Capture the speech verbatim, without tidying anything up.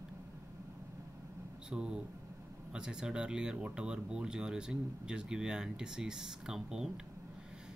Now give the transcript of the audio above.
So as I said earlier, whatever bolts you are using, just give you anti-seize compound.